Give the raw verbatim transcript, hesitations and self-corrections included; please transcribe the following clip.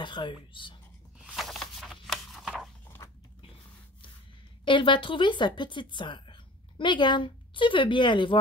Affreuse. Elle va trouver sa petite sœur. Megan, tu veux bien aller voir